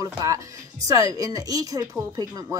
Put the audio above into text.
All of that. So in the EcoPour Pigment